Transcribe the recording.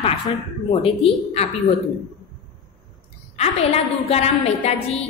ભાષણ મોઢેથી આપ્યું હતું. આ પહેલાં દુર્ગારામ મહેતાજી.